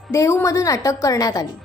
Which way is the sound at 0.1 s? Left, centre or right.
Left.